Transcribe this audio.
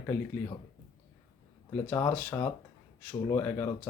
একটা লিখলেই হবে। তাহলে 4 7 16 11 4।